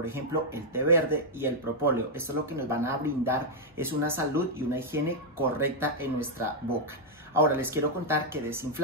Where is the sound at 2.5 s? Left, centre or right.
Centre.